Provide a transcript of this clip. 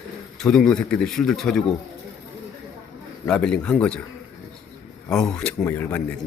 조중동 새끼들 슐들 쳐주고 라벨링 한 거죠. 아우, 정말 열받네.